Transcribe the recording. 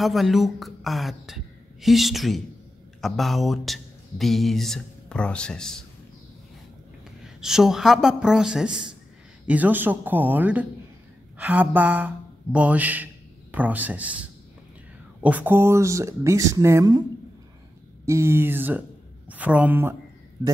Have a look at history about this process. So Haber process is also called Haber-Bosch process. Of course, this name is from the